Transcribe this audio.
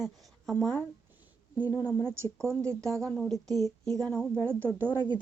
ಅಮ್ಮ, ನೀನು ನಮ್ಮನ್ನ ಚಿಕ್ಕಂದಿದ್ದಾಗ ನೋಡಿದ್ದಿ, ಈಗ ನಾವು ಬೆಳೆದು ದೊಡ್ಡವರಾಗಿದ್ದೀವಿ.